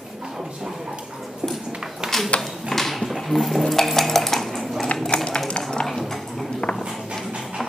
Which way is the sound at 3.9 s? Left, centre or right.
Centre.